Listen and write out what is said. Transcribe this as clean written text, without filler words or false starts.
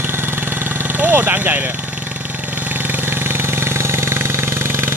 โอ้ดังใหญ่เลย